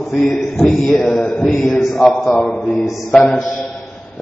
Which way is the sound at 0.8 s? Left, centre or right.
Centre.